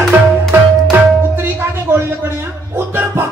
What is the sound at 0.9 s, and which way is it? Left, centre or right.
Music, right.